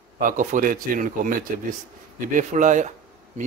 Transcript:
ޕާކްކޮށްފަ ހުރި އެއްޗެހި ނޫނީ ކޮންމެ އެއްޗެއް ވިޔަސް މި ބޭފުޅާޔަށް.